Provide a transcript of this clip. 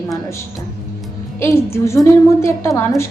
মানুষটা। এই দুজনের মধ্যে একটা মানুষ।